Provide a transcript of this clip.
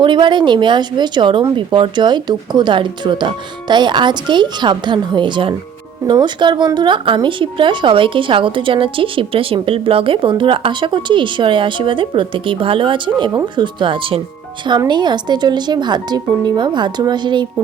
পরিবারে নেমে আসবে চরম বিপর্যয়, দুঃখ, দারিদ্রতা। তাই আজকেই সাবধান হয়ে যান। নমস্কার বন্ধুরা, আমি শিপ্রা, সবাইকে স্বাগত জানাচ্ছি শিপ্রা সিম্পল ব্লগে। বন্ধুরা, আশা করছি ঈশ্বরের আশীর্বাদে প্রত্যেকেই ভালো আছেন এবং সুস্থ আছেন। সামনেই আসতে চলেছে ভাদ্রী পূর্ণিমা। ভাদ্র মাসের এই